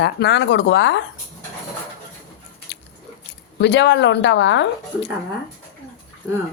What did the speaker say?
నాన్న కొడుకువా? విజయవాడలో ఉంటావా? ఉంటావా?